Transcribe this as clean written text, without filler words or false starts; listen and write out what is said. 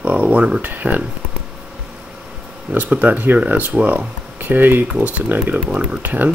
1 over 10. Let's put that here as well. K equals to negative 1 over 10.